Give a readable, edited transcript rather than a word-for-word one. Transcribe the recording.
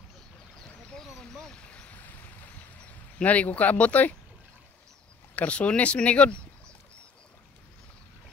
Nari ko kaabot oy. Karsunis minigod.